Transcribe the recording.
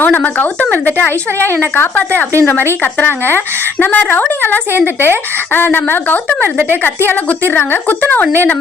நம்ம கௌதம் இருந்துட்டு ஐஸ்வர்யா என்னை காப்பாத்து அப்படின்ற மாதிரி கத்துறாங்க. நம்ம ரவுடிங்கெல்லாம் சேர்ந்துட்டு நம்ம கௌதம் இருந்துட்டு கத்தியால குத்திடுறாங்க. குத்துன உடனே நம்ம